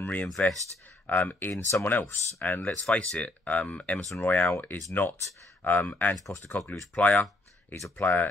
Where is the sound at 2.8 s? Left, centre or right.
Centre.